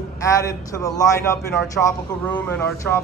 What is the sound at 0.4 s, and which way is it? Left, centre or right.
Speech, centre.